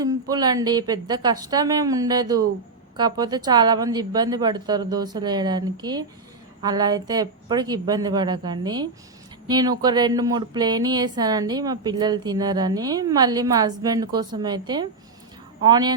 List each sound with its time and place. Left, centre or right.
0.0 s speech: centre